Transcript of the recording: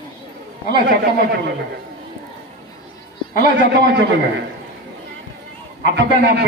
நல்லா சத்தமா சொல்லுங்க, நல்லா சத்தமா சொல்லுங்க. அப்பதான் நான்.